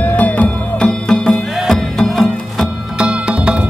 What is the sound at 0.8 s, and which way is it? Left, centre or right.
Music, centre.